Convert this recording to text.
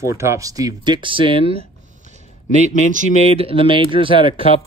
Four Top Steve Dixon. Nate Minchey made the majors, had a